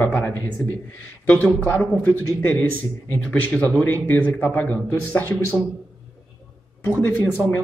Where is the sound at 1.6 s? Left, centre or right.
Left.